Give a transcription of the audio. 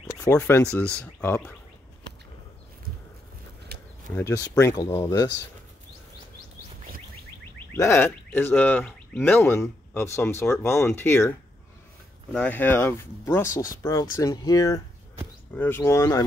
Four fences up. And I just sprinkled all this. That is a melon of some sort, volunteer. But I have Brussels sprouts in here. There's one.